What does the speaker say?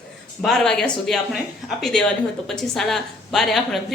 12 વાગ્યા સુધી આપણે આપી દેવાની હોય, તો પછી 12:30 આપણે.